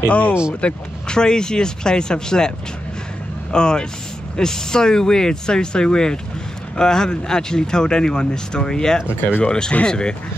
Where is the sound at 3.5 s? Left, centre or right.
Centre.